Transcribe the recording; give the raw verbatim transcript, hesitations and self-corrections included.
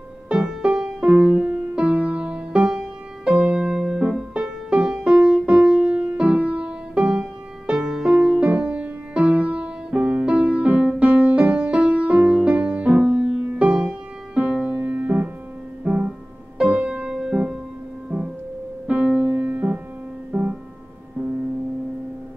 (no speech)